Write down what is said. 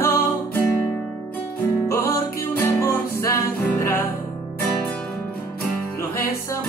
No, porque un amor sangrado no es amor.